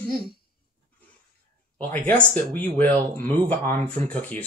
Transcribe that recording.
Well, I guess that we will move on from cookies.